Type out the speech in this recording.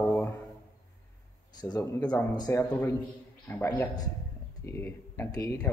Sử dụng những cái dòng xe Touring hàng bãi Nhật thì đăng ký theo.